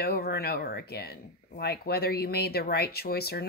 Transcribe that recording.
Over and over again, like whether you made the right choice or